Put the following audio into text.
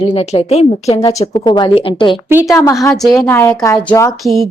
వెళ్ళినట్లయితే ముఖ్యంగా చెప్పుకోవాలి అంటే పీతామహ, జయనాయక, జాకీ,